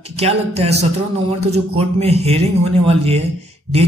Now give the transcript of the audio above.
कि क्या लगता है 17 नवंबर को जो कोर्ट में हियरिंग होने वाली है।